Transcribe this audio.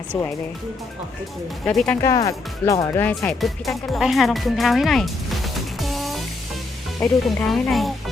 สวยเลย แล้วพี่ตั้นก็หล่อด้วยใส่ปุ๊บพี่ตั้นก็หล่อไปหารองถุงเท้าให้หน่อย ไปดูถุงเท้าให้หน่อย